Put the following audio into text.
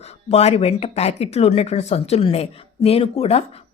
వారి వెంట ప్యాకెట్లో ఉన్నటువంటి సంచులు ఉన్నాయి. నేను కూడా.